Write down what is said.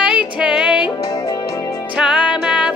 Waiting, time.